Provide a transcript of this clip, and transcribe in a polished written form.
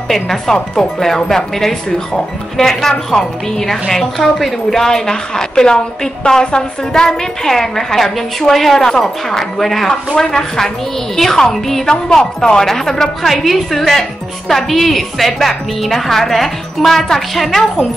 เป็นนะสอบตกแล้วแบบไม่ได้ซื้อของ แนะนำของดีนะคะลองเข้าไปดูได้นะคะ ไปลองติดต่อสั่งซื้อได้ไม่แพงนะคะแถมยังช่วยให้เราสอบผ่านด้วยนะคะฝากด้วยนะคะนี่มีของดีต้องบอกต่อนะคะสำหรับใครที่ซื้อ study set แบบนี้นะคะ และมาจาก channel ของ